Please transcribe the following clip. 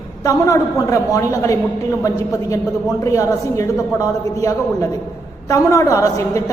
தமிழ்நாடு போன்ற மாநிலங்களை முற்றிலும் வஞ்சிப்பது என்பது ஒன்றிய அரசின் எழுதப்படாத விதியாக உள்ளது. தமிழ்நாடு அரசின் திட்ட